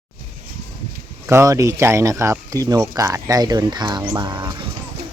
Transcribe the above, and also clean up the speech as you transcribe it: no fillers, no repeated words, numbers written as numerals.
ก็ดีใจนะครับที่มีโอกาสได้เดินทางมา